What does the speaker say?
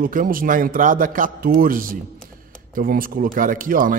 Colocamos na entrada 14. Então vamos colocar aqui, ó, na